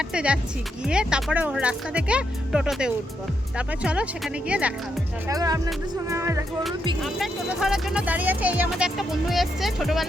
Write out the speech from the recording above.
হাঁটতে যাচ্ছি, গিয়ে তারপরে ওর রাস্তা থেকে টোটোতে উঠবো। তারপর চলো সেখানে গিয়ে দেখা হবে। চলো। এখন আপনাদের সঙ্গে আমরা দেখা করবো পিকনিক। আমরা টোটো ধরার জন্য দাঁড়িয়ে আছি। এই আমাদের একটা বন্ধু এসছে ছোটবেলা।